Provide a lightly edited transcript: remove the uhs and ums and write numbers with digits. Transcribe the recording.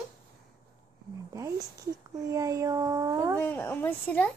大好きくやよ。面白い。